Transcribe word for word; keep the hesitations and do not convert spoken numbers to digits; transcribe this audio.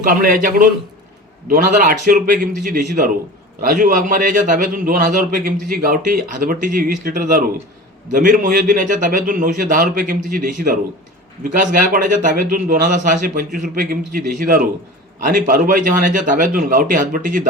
कांबळे याच्याकडून दोन हजार आठशे रुपये किमतीची देशी दारू, राजू वाघमारे याच्या ताब्यातून दोन हजार रुपये किमतीची गावठी हातभट्टीची वीस लिटर दारू, जमीर मोहिउद्दीन याच्या ताब्यातून नऊशे दहा रुपये किमतीची देशी दारू, विकास गायकवाड याच्या ताब्यातून दोन हजार सहाशे पंचवीस रुपये किमतीची देशी दारू आणि पारुबाई चव्हाण याच्या ताब्यातून गावठी हातभट्टीची.